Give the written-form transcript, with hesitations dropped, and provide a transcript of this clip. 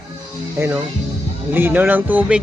Ayun o. Linaw ng tubig.